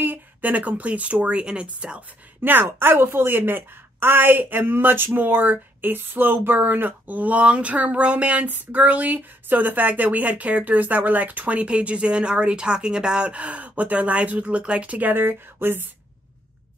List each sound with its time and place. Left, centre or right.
0.0 s speech: right
2.4 s a woman's voice: right